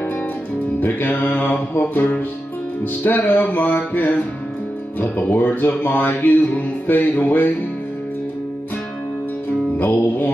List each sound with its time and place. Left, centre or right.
0.7 s speech: left
9.8 s speech: left